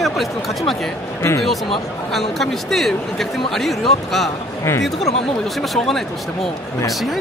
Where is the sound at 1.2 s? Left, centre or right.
Left.